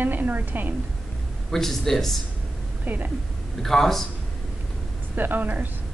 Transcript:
In and retained. Which is this? Paid in. Because? It's the owners.